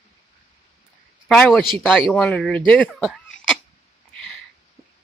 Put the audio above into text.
It's probably what she thought you wanted her to do.